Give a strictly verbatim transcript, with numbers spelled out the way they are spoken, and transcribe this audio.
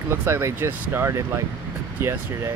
Looks like they just started like yesterday.